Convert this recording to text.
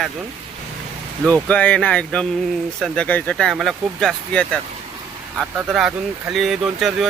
अजून लोक आहे ना, एकदम संध्याकाळच्या टायमाला खूप जास्त येतात. आता तर अजून खाली 2-4 दिवस.